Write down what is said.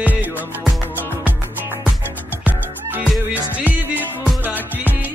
Amor, que eu estive por aqui.